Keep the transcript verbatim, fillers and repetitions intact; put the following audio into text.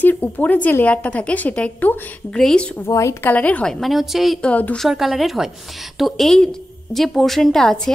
উপরে যে লেয়ারটা থাকে সেটা একটু গ্রেইশ হোয়াইট কালারের হয়, মানে হচ্ছে এই ধূসর কালারের হয়। তো এই যে পোর্শনটা আছে।